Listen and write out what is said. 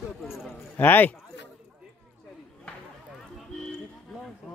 Hey.